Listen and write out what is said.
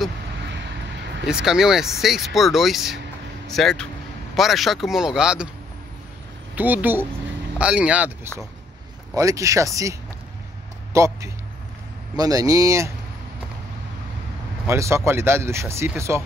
Esse caminhão é 6x2, certo? Para-choque homologado. Tudo alinhado, pessoal. Olha que chassi top. Bandaninha. Olha só a qualidade do chassi, pessoal.